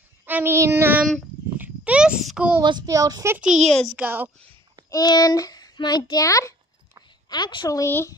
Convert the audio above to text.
I mean, this school was built 50 years ago, and my dad actually